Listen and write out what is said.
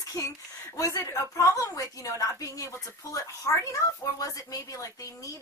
Asking, was it a problem with not being able to pull it hard enough, or was it maybe like they needed